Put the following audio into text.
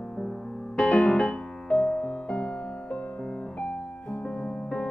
(no speech)